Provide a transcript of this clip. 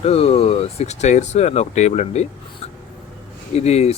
6 chairs and ఒక table అండి. ఇది.